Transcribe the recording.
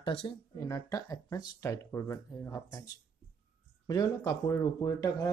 আছে, এই নাটটা এক প্যাঁচ টাইট করবেন, হাফ প্যাঁচ। বুঝা গেল? কাপড়ের উপরেরটা খারাপ।